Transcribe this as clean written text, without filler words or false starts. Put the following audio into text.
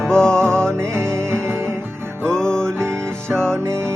বনে অলি সনে।